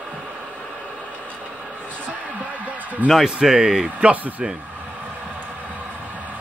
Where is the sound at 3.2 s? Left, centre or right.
Centre.